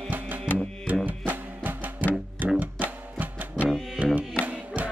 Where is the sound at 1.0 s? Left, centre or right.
Right.